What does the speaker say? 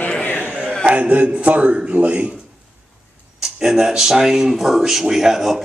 And then thirdly, in that same verse we had up